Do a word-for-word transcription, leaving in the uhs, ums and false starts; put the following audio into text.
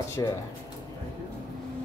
Gotcha.